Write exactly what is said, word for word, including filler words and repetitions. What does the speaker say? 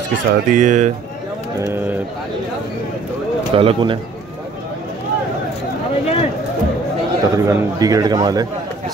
इसके साथ ही ये काला कुन है, तकरीबन बी ग्रेड का माल है।